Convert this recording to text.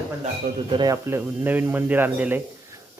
पण दाखवतो. तर हे आपलं नवीन मंदिर आणलेलं आहे.